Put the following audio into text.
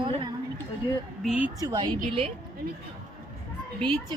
ഒരു beach വൈബില്, beach.